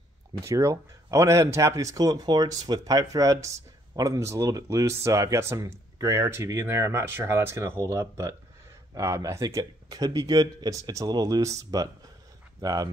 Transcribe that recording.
material. I went ahead and tapped these coolant ports with pipe threads. One of them is a little bit loose, so I've got some gray RTV in there. I'm not sure how that's going to hold up, but I think it could be good. It's a little loose, but